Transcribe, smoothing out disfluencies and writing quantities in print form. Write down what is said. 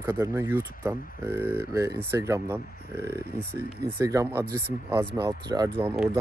Kadarını YouTube'dan ve Instagram'dan. Instagram adresim Azmi Erdoğan, oradan.